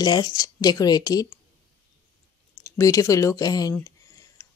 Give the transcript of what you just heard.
Let's decorate it. Beautiful look and